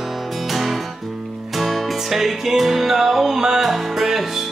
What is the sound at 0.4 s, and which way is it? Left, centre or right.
Music, centre.